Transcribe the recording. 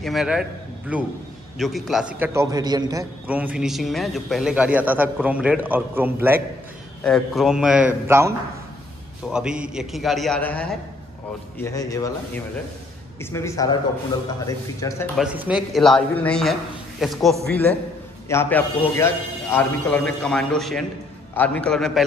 Emerald blue, जो कि classic का टॉप वेरिएंट है, क्रोम फिनिशिंग में है। जो पहले गाड़ी आता था क्रोम रेड और Chrome black, Chrome brown, तो अभी एक ही गाड़ी आ रहा है और यह है ये वाला एमराल्ड। इसमें भी सारा टॉप मॉडल का हर एक फीचर्स है, बस इसमें एक एलॉय व्हील नहीं है, स्कोप व्हील है। यहाँ पे आपको हो गया आर्मी कलर में commando send, army colour में पहले।